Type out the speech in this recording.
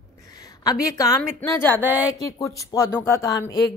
अब ये काम इतना ज़्यादा है कि कुछ पौधों का काम एक